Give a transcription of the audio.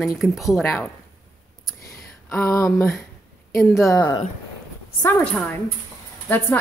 Then you can pull it out. In the summertime, that's not